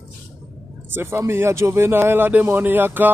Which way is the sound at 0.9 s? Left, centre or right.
Right.